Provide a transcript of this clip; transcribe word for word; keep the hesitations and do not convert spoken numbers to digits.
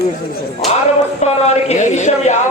ఆరవ స్థానానికి నిమిషం.